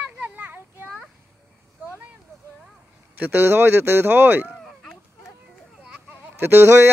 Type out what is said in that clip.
Từ từ thôi, từ từ thôi. Từ từ thôi.